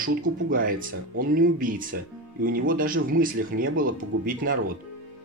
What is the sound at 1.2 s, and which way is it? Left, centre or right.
Speech, right.